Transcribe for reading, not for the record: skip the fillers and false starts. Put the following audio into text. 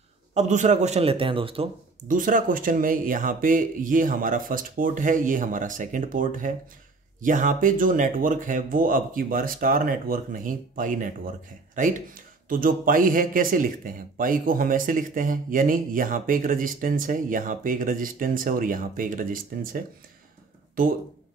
अब दूसरा क्वेश्चन लेते हैं दोस्तों। दूसरा क्वेश्चन में यहाँ पे ये हमारा फर्स्ट पोर्ट है, ये हमारा सेकंड पोर्ट है। यहाँ पे जो नेटवर्क है वो अब की बार स्टार नेटवर्क नहीं पाई नेटवर्क है, राइट। तो जो पाई है कैसे लिखते हैं, पाई को हम ऐसे लिखते हैं, यानी यहाँ पे एक रेजिस्टेंस है, यहाँ पे एक रेजिस्टेंस है और यहाँ पे एक रेजिस्टेंस है। तो